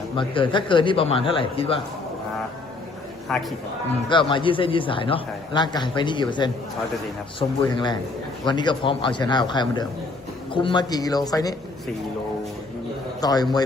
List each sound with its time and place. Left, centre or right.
0.2 s a man's voice: centre
3.3 s a man's voice: centre
4.1 s a man's voice: centre
7.6 s a man's voice: centre
13.2 s a man's voice: centre